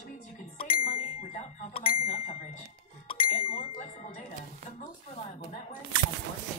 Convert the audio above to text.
Means you can save money without compromising on coverage. Get more flexible data, the most reliable network at one.